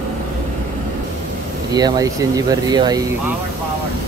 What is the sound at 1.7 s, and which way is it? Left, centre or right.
Speech, centre.